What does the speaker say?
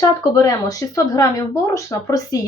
Спочатку беремо 600 грамів борошна, просіяного.